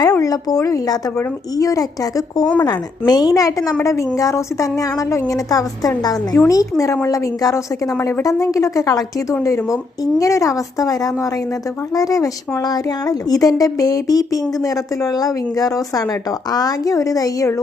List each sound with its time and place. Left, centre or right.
0.0 s a woman's voice: left
2.6 s a woman's voice: left
10.2 s a woman's voice: left